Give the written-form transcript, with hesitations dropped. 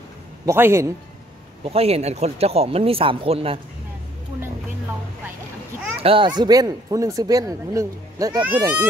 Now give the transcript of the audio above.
ບໍ່ค่อยเห็น ບໍ່ค่อยเห็นอันคนเจ้าของมันมีสามคนนะ ແມ່ນ ຜູ້ໜຶ່ງເປັນລາວໄປອັງກິດ. ເອີ ຊື່เบน ຜູ້ໜຶ່ງຊື່เบน ຜູ້ໜຶ່ງ ແລ້ວກໍຜູ້ໃດອີ